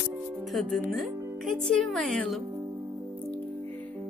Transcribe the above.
Tadını kaçırmayalım.